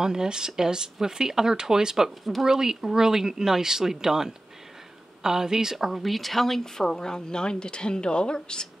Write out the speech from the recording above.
On this as with the other toys, but really, really nicely done. These are retailing for around $9 to $10.